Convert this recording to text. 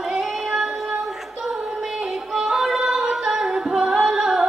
আল্লাহ তুমি করো তার ভালো।